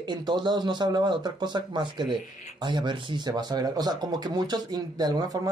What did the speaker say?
En todos lados no se hablaba de otra cosa más que de, ay, a ver si se va a saber algo. O sea, como que muchos de alguna forma.